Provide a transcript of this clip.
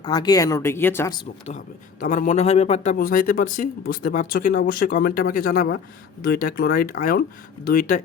আগে অ্যানোডে গিয়ে চার্জ মুক্ত হবে। তো আমার মনে হয় ব্যাপারটা বোঝাইতে পারছি, বুঝতে পারছো কিনা অবশ্যই কমেন্টে আমাকে জানাবা। দুইটা ক্লোরাইড আয়ন দুইটা